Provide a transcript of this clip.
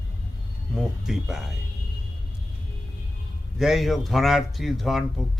মুক্তি পায়। যাই হোক, ধনার্থী ধন পুত্র।